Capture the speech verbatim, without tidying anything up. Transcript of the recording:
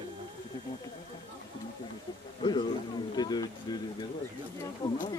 Oui, le, une bouteille de, de, de gasoil.